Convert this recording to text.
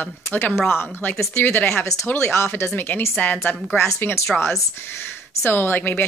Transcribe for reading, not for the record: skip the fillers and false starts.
like I'm wrong. Like this theory that I have is totally off. It doesn't make any sense. I'm grasping at straws. So like maybe I